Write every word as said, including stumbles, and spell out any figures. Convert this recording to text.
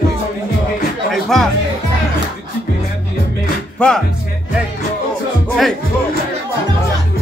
Hey, Pop. Pop. Hey. Hey.